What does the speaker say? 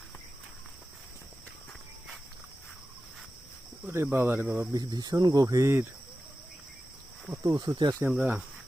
ওরে বাবা রে বাবা, ভীষণ গভীর, কত উঁচুতে আছি আমরা।